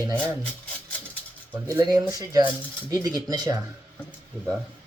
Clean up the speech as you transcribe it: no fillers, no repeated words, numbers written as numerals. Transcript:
Na yan. Pag ilagay mo siya dyan, didikit na siya. Diba?